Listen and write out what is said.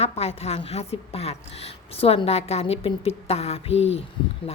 ปลายทาง50 บาท ส่วนรายการนี้เป็นปิดตาพี่